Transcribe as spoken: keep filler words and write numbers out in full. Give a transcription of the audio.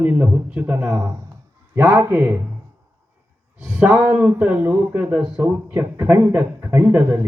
ನಿನ್ನ ಹುಚ್ಚುತನ ಯಾಕೆ? ಶಾಂತ ಲೋಕದ ಸೌಖ್ಯ ಖಂಡ ಖಂಡದಲ್ಲಿ.